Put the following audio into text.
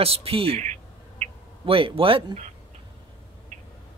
P. Wait, what?